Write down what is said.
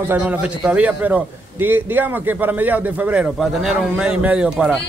No sabemos la fecha todavía, pero digamos que para mediados de febrero, para tener un mes y medio para...